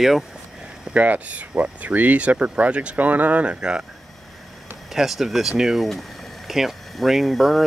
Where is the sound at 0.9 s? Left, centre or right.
Right.